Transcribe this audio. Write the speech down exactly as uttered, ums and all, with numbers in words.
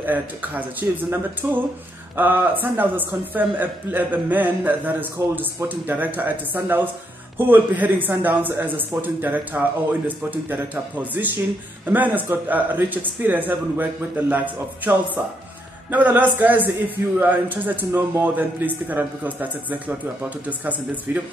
At Kaizer Chiefs. And number two, uh, Sundowns has confirmed a, a man that is called sporting director at Sundowns, who will be heading Sundowns as a sporting director or in the sporting director position. A man has got a rich experience, having worked with the likes of Chelsea. Nevertheless, guys, if you are interested to know more, then please stick around because that's exactly what we're about to discuss in this video.